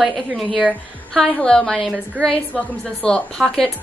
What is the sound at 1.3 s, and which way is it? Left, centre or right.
A woman's voice, centre.